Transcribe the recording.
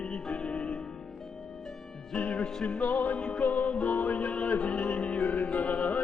Йди, дівчинонько моя вірна.